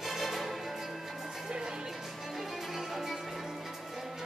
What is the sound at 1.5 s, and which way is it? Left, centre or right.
Music, centre.